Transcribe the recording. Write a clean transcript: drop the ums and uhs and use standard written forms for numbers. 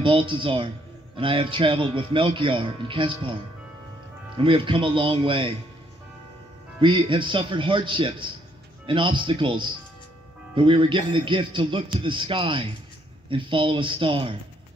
Baltazar, and I have traveled with Melchior and Caspar, and we have come a long way. We have suffered hardships and obstacles, but we were given the gift to look to the sky and follow a star.